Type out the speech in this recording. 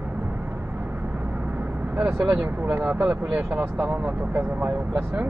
Először legyünk túl ezen a településen, aztán onnantól kezdve már jók leszünk.